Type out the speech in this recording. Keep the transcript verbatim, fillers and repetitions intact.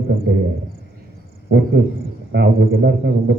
And workers, நான் அவங்களுக்கு எல்லாருக்கும் ரொம்ப.